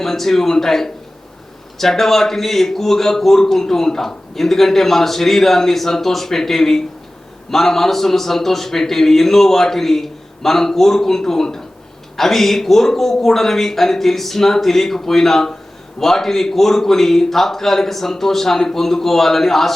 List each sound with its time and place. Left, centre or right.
0.0 s a man's voice: centre